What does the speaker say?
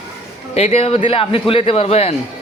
এইটা এভাবে দিলে আপনি কুলাইতে পারবেন?